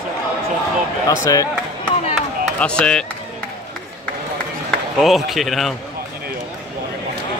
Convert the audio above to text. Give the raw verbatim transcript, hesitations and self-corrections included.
That's it. That's it. Fucking hell.